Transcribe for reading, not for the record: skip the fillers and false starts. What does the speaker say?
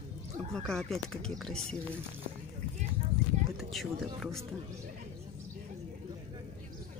Облака опять какие красивые. Это чудо просто.